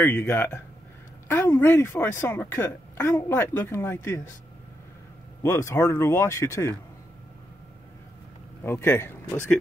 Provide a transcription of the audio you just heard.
You got. I'm ready for a summer cut. I don't like looking like this. Well, it's harder to wash you too. Okay, let's get